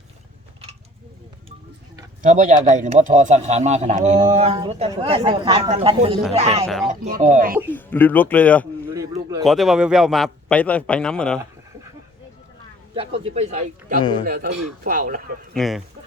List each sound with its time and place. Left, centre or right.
2.2 s speech: right
7.7 s a man's voice: centre
9.0 s a sound: centre
9.4 s a man's voice: centre
13.0 s speech: centre
14.0 s a man's voice: centre
14.3 s speech: right
15.5 s a man's voice: centre